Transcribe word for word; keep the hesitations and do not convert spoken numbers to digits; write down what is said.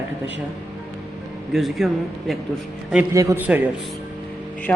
Arkadaşlar. Gözüküyor mu? Bir dakika dur. Hani play kodu söylüyoruz. Şu an.